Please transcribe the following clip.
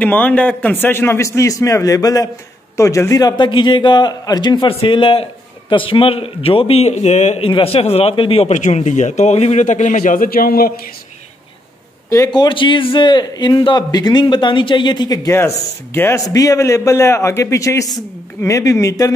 Demand है, concession obviously इसमें available है, तो जल्दी रब्ता कीजिएगा। Urgent for sale है, कस्टमर जो भी इन्वेस्टर हजरात के लिए भी अपॉर्चुनिटी है। तो अगली वीडियो तक के लिए मैं इजाज़त चाहूँगा। एक और चीज़ इन the beginning बतानी चाहिए थी कि गैस भी अवेलेबल है, आगे पीछे इस में भी मीटर।